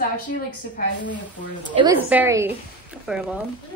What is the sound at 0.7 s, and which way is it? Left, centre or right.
Speech, left.